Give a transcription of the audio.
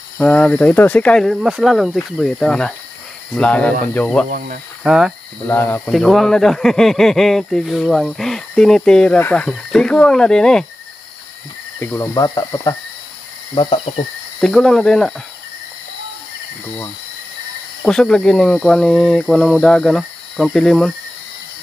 Ah, bitaw. Ito si Kyle, mas lalong chicks boy ito. Na. Wala nga akong jowa. Ha? Wala nga akong jowa. Tiguang na daw. Tiguang. Tinitira pa. Tiguang na din eh. Tigulang bata pa ta. Bata pa ko. Tigulang na din na. Guwang. Kusog lagi ning kuan ni kuan na mudaga no. Kang Pilimon.